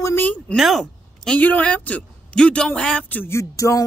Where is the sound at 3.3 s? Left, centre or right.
Left.